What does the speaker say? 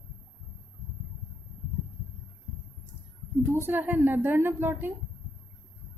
दूसरा है northern blotting.